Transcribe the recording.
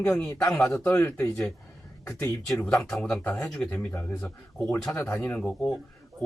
환경이 딱 맞아 떨어질 때 이제 그때 입질을 우당탕 우당탕 해주게 됩니다. 그래서 그걸 찾아다니는 거고.